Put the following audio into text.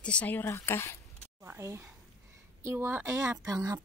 Di sayur akeh. Iwake abang.